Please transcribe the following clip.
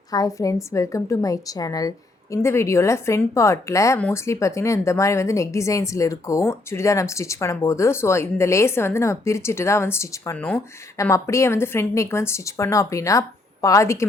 Hi friends, welcome to my channel. இந்த வீடியோவில் front பார்ட்டில் மோஸ்ட்லி பார்த்திங்கன்னா இந்த மாதிரி வந்து நெக் டிசைன்ஸில் இருக்கும் சுடிதார் நம்ம ஸ்டிச் பண்ணும்போது. ஸோ இந்த லேஸை வந்து நம்ம பிரிச்சுட்டு தான் வந்து ஸ்டிச் பண்ணணும். நம்ம அப்படியே வந்து ஃப்ரண்ட் நெக் வந்து ஸ்டிச் பண்ணோம் அப்படின்னா பாதிக்கு